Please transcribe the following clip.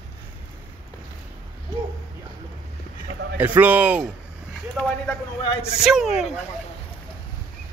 El flow. Esta vainita que uno ve ahí.